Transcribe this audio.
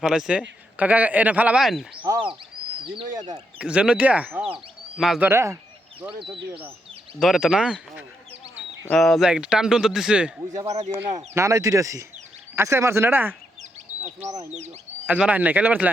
ফালাইছে কাকা, এনে ফালাবেন? হ্যাঁ, যেন দিয়া। হ্যাঁ। মাছ ধরে? ধরে তো দিয়ে। ধরে তো না? যাই, টান টুন তো দিছে। বুঝা পারা দিও না। না নাই, তুই আছি। আজকে মারছেন এটা? আজ মারা হইল। আজ মারা হয় নাই, কালে মারছিলেন।